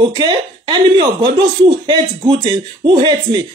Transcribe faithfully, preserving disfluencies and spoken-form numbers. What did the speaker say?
Okay? Enemy of God, those who hate good things, who hate me.